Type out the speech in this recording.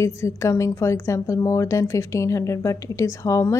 Is coming, for example, more than 1500, but it is how much.